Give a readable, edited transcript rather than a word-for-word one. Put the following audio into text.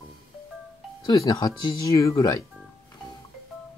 そうですね、80ぐらい。